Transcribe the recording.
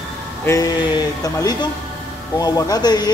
Tamalito con aguacate y